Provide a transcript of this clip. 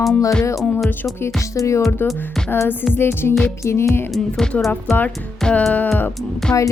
Anları onları çok yakıştırıyordu. Sizler için yepyeni fotoğraflar paylaşıyorum.